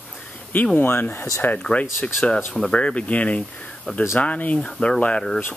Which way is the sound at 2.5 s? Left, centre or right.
Centre.